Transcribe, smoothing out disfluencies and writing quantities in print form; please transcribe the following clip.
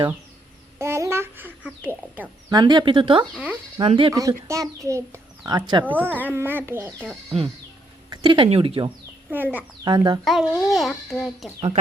നന്ദി അപ്പിത്തുത്തോ? നന്ദി അപ്പിത്തു. അച്ഛ അപ്പിത്തു. ഇത്തിരി കഞ്ഞി കുടിക്കോ? അതെന്താ?